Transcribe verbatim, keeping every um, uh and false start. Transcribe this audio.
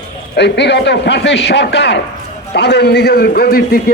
এই বিগত ফ্যাসিস্ট সরকার তাদের নিজের গদি টিকিয়ে।